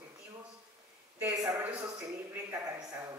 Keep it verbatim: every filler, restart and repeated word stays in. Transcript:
Objetivos de Desarrollo Sostenible catalizadores.